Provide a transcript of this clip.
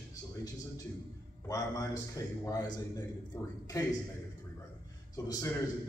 So h is a 2, y minus k, y is a negative 3, k is a negative 3 rather. So the center is at